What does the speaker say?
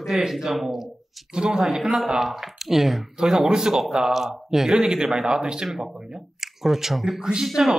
그때 진짜 뭐 부동산 이제 끝났다. 예. 더 이상 오를 수가 없다. 예. 이런 얘기들이 많이 나왔던 시점인 것 같거든요. 그렇죠. 근데 그 시점에